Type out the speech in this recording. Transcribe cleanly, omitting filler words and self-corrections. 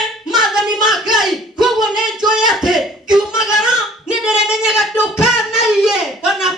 Maathani ma Ngai. Koguo nĩ njũĩ atĩ ngiumagara nĩ ndĩrĩmenyaga ndũkanaiye. Bwana.